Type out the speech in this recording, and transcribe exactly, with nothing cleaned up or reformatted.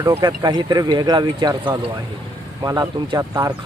डोक्यात काहीतरी वेगळा विचार चालू आहे. मला तुमच्या तारखा.